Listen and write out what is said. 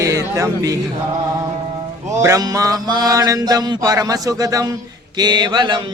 தம்பி பிரம்மானந்தம் பரமசுகதம் கேவலம்.